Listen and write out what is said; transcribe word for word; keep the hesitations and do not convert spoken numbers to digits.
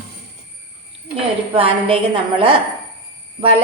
ഇനി ഒരു പാനിലേക്ക് നമ്മൾ.